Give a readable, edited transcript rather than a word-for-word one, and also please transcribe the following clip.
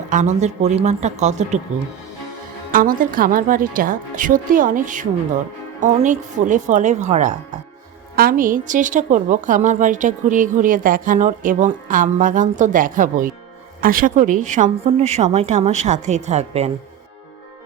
আনন্দের পরিমাণটা কতটুকু। আমাদের খামার বাড়িটা সত্যি অনেক সুন্দর, অনেক ফুলে ফলে ভরা। আমি চেষ্টা করব খামার বাড়িটা ঘুরিয়ে ঘুরিয়ে দেখানোর এবং আমবাগান তো দেখাবই। আশা করি সম্পূর্ণ সময়টা আমার সাথেই থাকবেন।